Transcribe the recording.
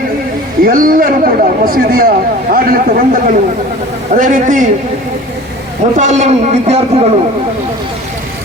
ಎಲ್ಲರೂ ಕೂಡ ಮಸೀದಿಯ ಆಡಳಿತ ವೃಂದಗಳು, ಅದೇ ರೀತಿ ಮುತಾಲಿಂ ವಿದ್ಯಾರ್ಥಿಗಳು.